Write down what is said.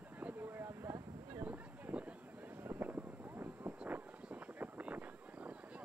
Anywhere on the hill.